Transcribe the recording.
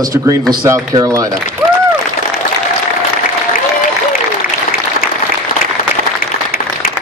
To Greenville, South Carolina.